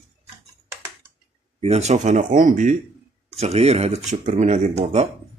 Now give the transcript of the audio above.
إذا سوف نقوم بتغيير هذا التشوبر من هذه البوردة.